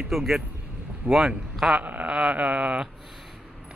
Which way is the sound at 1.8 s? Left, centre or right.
Right.